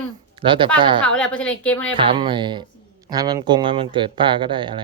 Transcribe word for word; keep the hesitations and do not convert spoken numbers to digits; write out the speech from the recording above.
แล้วแต่ป้า ป้ากระเถาแล้วไปเล่นเกมอะไร ถามไอ้งานวันกงงานวันเกิดป้าก็ได้อะไร